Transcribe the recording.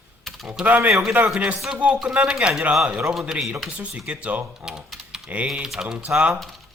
그 다음에 여기다가 그냥 쓰고 끝나는 게 아니라 여러분들이 이렇게 쓸 수 있겠죠. A 자동차.